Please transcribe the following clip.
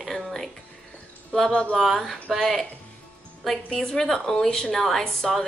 And like blah blah blah, but like these were the only Chanel I saw.